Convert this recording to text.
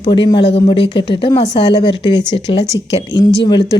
പൊടി മുളകും പൊടിയൊക്കെ ഇട്ടിട്ട് മസാല പുരട്ടി വെച്ചിട്ടുള്ള ചിക്കൻ, ഇഞ്ചിയും വെളുത്തുള്ളി.